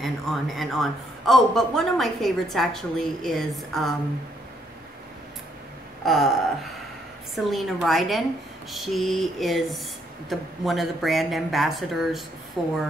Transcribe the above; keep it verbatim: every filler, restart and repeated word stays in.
And on and on. Oh, but one of my favorites actually is um, uh, Selena Ryden. She is the one of the brand ambassadors for